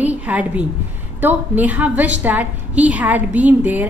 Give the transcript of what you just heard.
Had been. तो Neha wish that he had been there.